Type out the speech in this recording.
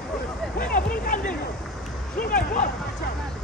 Койма, бурулган. Шулбай, бол.